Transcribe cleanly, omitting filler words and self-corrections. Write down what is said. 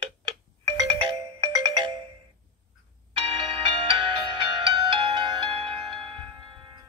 (no speech)